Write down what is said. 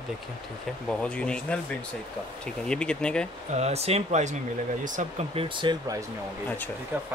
देखें, ठीक है, बहुत यूनिक ओरिजिनल बिन सईद का। ठीक है, ये भी कितने का है? सेम प्राइस में मिलेगा, ये सब complete sale price में होंगे। अच्छा। ठीक है।